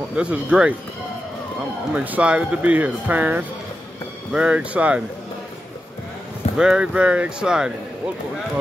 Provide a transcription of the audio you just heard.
This is great. I'm excited to be here. The parents, very excited. Very, very exciting.